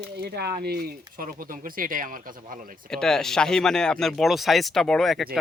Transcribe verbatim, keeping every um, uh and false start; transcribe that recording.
এটা আমি সর্বপ্রথম করছি, এটাই আমার কাছে ভালো লাগছে। এটা শাহী মানে আপনার বড় সাইজটা বড় এক একটা।